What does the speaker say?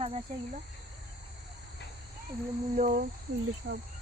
শাক আছে এগুলো, এগুলো মূলো, এগুলো সব।